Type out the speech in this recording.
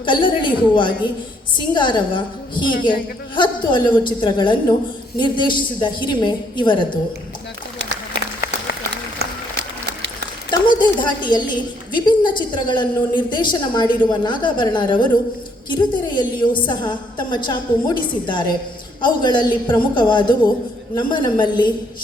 ಕಲ್ಲರಳಿ ಹೂವಾಗಿ, ಸಿಂಗಾರವ ಹೀಗೆ 10 ಹಲವು ಚಿತ್ರಗಳನ್ನು ನಿರ್ದೇಶಿಸಿದ ಹಿರಿಮೆ ಇವರದು. ತಮ್ಮದೇ ಧಾಟಿಯಲ್ಲಿ ವಿಭಿನ್ನ ಚಿತ್ರಗಳನ್ನು ನಿರ್ದೇಶನ ಮಾಡಿರುವ ನಾಗಾಭರಣರವರು ಕಿರುತೆರೆಯಲ್ಲಿಯೂ ಸಹ ತಮ್ಮ ಛಾಪು ಮೂಡಿಸಿದ್ದಾರೆ. ಅವುಗಳಲ್ಲಿ ಪ್ರಮುಖವಾದವು ನಮ್ಮ ನಮ್ಮಲ್ಲಿ.